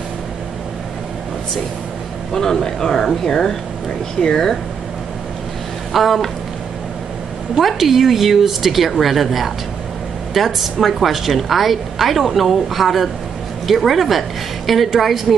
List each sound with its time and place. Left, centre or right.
2.3 s speech: centre
5.9 s a woman's voice: centre
7.5 s a woman's voice: centre